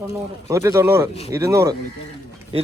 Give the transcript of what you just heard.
190, 200.